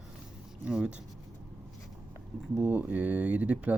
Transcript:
Evet. Bu yedili.